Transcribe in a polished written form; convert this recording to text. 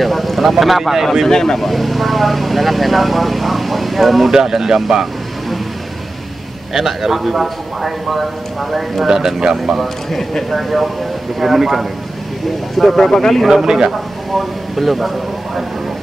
Kenapa Kenapa? Ibu-ibu? Kenapa? Karena kan enak. Oh, mudah dan gampang. Enak kalau ibu-ibu. Mudah dan gampang. Sudah menikah nih? Sudah berapa kali? Sudah menikah? Belum.